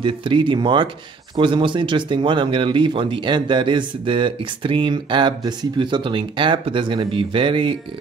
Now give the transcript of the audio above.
The 3DMark. Of course, the most interesting one I'm gonna leave on the end, that is the Extreme app, the CPU throttling app. That's gonna be very